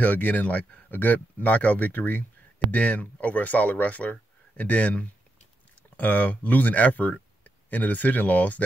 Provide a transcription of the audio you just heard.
Getting like a good knockout victory, and then over a solid wrestler, and then losing effort in a decision loss.